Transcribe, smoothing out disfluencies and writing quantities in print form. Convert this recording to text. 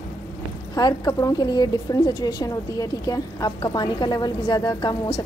हर कपड़ों के लिए डिफरेंट सिचुएशन होती है, ठीक है। आपका पानी का लेवल भी ज़्यादा कम हो सकता।